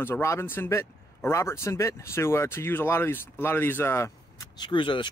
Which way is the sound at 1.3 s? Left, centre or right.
Left.